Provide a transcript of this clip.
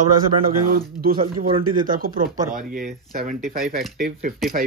और ऐसा ब्रांड हो गया, 2 साल की वारंटी देता है आपको प्रॉपर। और ये 75 एक्टिव 55।